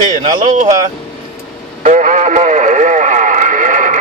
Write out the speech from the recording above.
And aloha. Aloha.